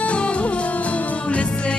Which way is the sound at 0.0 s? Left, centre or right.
Left.